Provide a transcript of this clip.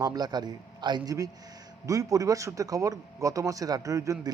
মামলাকারী আইনজীবী। দুই পরিবার সূত্রে খবর, গত মাসের 18 জুন।